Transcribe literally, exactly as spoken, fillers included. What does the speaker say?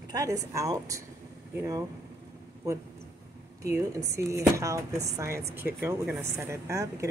Try this out, you know, with you and see how this science kit go. We're gonna set it up, get